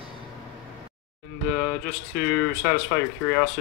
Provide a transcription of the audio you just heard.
And just to satisfy your curiosity,